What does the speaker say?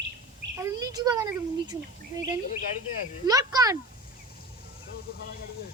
আর লিচু বাগানে দেবো, লিচু না, লটকন।